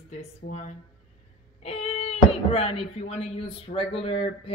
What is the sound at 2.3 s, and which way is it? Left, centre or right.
Speech, centre.